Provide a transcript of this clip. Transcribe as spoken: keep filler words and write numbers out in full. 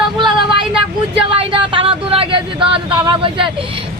পোলারা পাই না, খুঁজে পাই না। তারা দূরা গেছি, তখন তারা কইছে।